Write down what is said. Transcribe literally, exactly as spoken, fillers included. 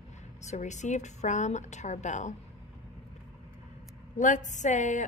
So received from Tarbell. Let's say